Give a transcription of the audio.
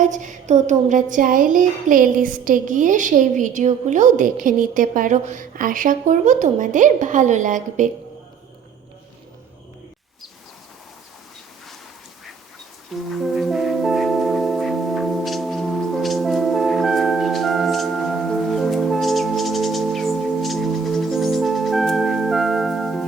তো তোমরা চাইলে প্লেলিস্টে গিয়ে সেই ভিডিওগুলোও দেখে নিতে পারো। আশা করব তোমাদের ভালো লাগবে।